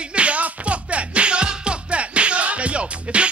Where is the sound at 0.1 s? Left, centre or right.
Right.